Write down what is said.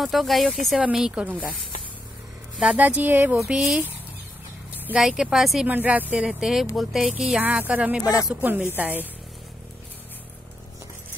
तो गायों की सेवा मैं ही करूँगा। दादाजी है वो भी गाय के पास ही मंडराते रहते हैं, बोलते हैं कि यहाँ आकर हमें बड़ा सुकून मिलता है।